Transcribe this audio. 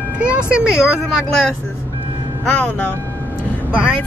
Can y'all see me or is it my glasses? I don't know. But I ain't.